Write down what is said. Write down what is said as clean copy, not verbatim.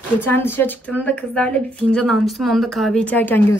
Geçen dışarı çıktığımda kızlarla bir fincan almıştım. Onu da kahve içerken